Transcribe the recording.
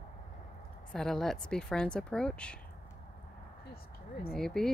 Is that a let's be friends approach? She's curious. Maybe.